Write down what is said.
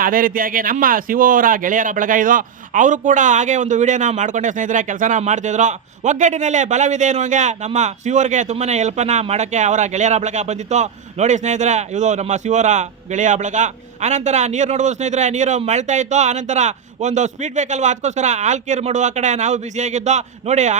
ಅದೇ ರೀತಿಯಾಗಿ ನಮ್ಮ ಶಿವವರ ಗೆಳೆಯರ ಬಳಗ ಇದು. ಅವರು ಕೂಡ ಹಾಗೆ ಒಂದು ವಿಡಿಯೋನ ಮಾಡ್ಕೊಂಡೆ ಸ್ನೇಹಿತರೆ, ಕೆಲಸನ ಮಾಡ್ತಿದ್ರು. ಒಗ್ಗಟ್ಟಿನಲ್ಲೇ ಬಲವಿದೆ ಅನ್ನುವಂಗೆ ನಮ್ಮ ಶಿವರಿಗೆ ತುಂಬಾನೇ ಹೆಲ್ಪನ್ನ ಮಾಡೋಕ್ಕೆ ಅವರ ಗೆಳೆಯರ ಬಳಗ ಬಂದಿತ್ತು. ನೋಡಿ ಸ್ನೇಹಿತರೆ, ಇದು ನಮ್ಮ ಶಿವರ ಗೆಳೆಯ ಬಳಗ. ಆನಂತರ ನೀರು ನೋಡ್ಬೋದು ಸ್ನೇಹಿತರೆ, ನೀರು ಮಳ್ತಾ ಇತ್ತು. ಆನಂತರ ಒಂದು ಸ್ಪೀಡ್ ಬೇಕಲ್ವಾ, ಅದಕ್ಕೋಸ್ಕರ ಆಲ್ಕೀರ್ ಮಾಡುವ ಕಡೆ ನಾವು ಬಿಸಿಯಾಗಿದ್ದು ನೋಡಿ.